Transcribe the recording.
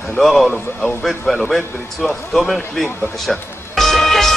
הנוער העובד והלומד בניצוח תומר קלינג, בבקשה.